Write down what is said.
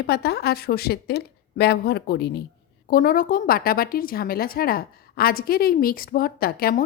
পাতা আর সর্ষের তেল ব্যবহার করিনি। কোনো রকম বাটাবাটির ঝামেলা ছাড়া আজকের এই মিক্সড ভর্তা কেমন?